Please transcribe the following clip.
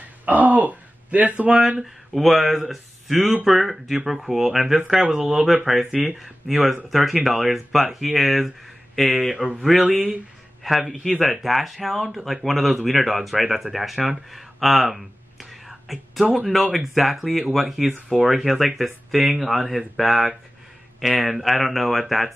Oh, this one was super duper cool, and this guy was a little bit pricey. He was $13, but he is a really heavy, he's a dachshund, like one of those wiener dogs, right? That's a dachshund. I don't know exactly what he's for. He has like this thing on his back, and I don't know what that's